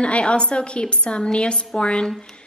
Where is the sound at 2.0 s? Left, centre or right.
Centre.